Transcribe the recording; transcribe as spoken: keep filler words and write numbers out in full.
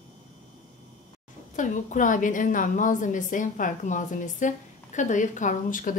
Tabii bu kurabiyenin en önemli malzemesi, en farklı malzemesi kadayıf, kavrulmuş kadayıf.